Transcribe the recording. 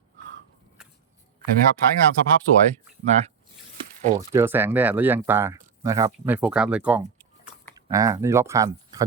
เห็นไหมครับ ท้ายงามสภาพสวยนะ โอ้เจอแสงแดดแล้วแยงตานะครับ ไม่โฟกัสเลยกล้อง นี่รอบคัน